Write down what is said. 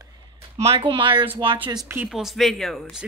Michael Myers watches people's videos.